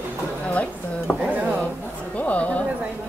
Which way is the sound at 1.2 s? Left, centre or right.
Centre.